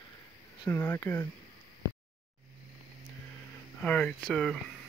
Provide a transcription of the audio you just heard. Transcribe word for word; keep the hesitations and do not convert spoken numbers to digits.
This is not good. Alright, so.